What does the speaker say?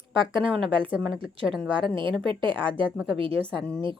పక్కనే ఉన్న బెల్ సింబల్ని క్లిక్ చేయడం ద్వారా నేను పెట్టే ఆధ్యాత్మిక వీడియోస్ అన్నీ.